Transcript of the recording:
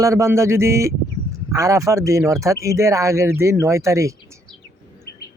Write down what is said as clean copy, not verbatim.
আল্লাহর বান্দা যদি আরাফার দিন অর্থাৎ ঈদের আগের দিন 9 তারিখ।